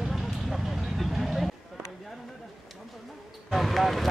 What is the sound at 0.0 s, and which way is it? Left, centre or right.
Vehicle, centre.